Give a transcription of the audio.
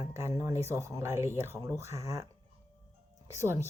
กันเนาะ ในส่วนของรายละเอียดของลูกค้า ส่วน